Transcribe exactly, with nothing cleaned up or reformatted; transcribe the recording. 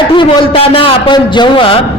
मराठी बोलताना आपण जेव्हा.